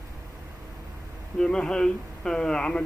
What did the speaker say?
لما هي. عملية.